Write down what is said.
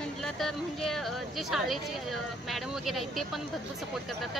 म्हटलं तर म्हणजे जे शाळेचे मॅडम वगैरे आहेत ते पण भरपूर सपोर्ट करतात.